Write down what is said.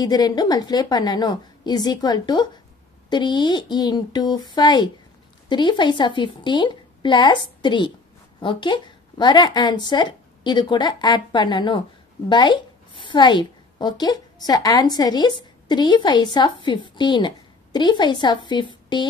இது ரெண்டும் மல்டிப்ளை பண்ணணும். Is equal to 3 into 5, 3 5 are 15 plus 3. Okay, வர ஆன்சர் இது கூட ஆட் பண்ணணும் by 5. Okay, so answer is 3 5 are 15, 3 5 are 15.